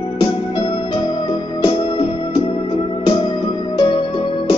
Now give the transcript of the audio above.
(no speech)